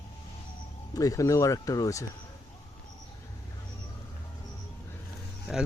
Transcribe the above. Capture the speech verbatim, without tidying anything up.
এখানেও আর একটা রয়েছে।